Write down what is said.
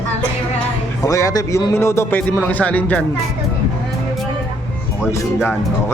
Okay ate, yung minudo pwede mo nang isalin dyan. Okay, so yan. Okay.